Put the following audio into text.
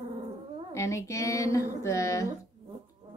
And again, the